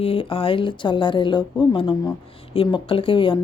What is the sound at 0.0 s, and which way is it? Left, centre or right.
Speech, left.